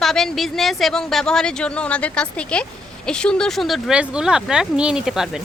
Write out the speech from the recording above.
পাবেন বিজনেস এবং ব্যবহারের জন্য ওনাদের কাছ থেকে এই সুন্দর সুন্দর ড্রেসগুলো আপনারা নিয়ে নিতে পারবেন।